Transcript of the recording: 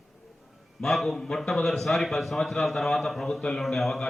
మాకు మొట్టమొదటిసారి 10 సంవత్సరాల తర్వాత ప్రభుత్వంలో ఉండే అవకాశం.